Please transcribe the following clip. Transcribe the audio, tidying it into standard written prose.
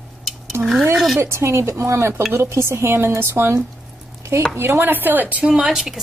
A little bit, tiny bit more. I'm going to put a little piece of ham in this one. Okay, you don't want to fill it too much because